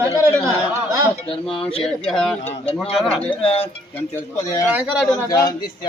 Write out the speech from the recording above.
ధర్మాంశేభ్యః. శాంతి.